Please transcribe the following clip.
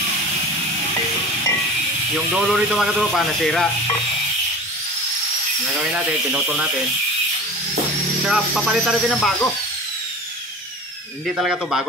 Yung dulo nito mga katropa, nasira. Gagawin natin, pinutol natin. Tsaka papalitan natin ng bago. Hindi talaga to bago.